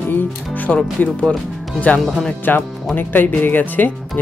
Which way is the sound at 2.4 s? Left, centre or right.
Left.